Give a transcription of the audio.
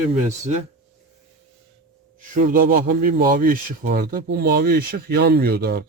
Ben size. Şurada bakın bir mavi ışık vardı. Bu mavi ışık yanmıyordu.